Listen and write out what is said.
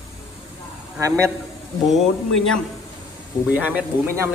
2m45, phủ bì 2m45.